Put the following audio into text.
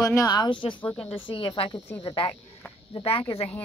Well, no, I was just looking to see if I could see the back. The back is a hand.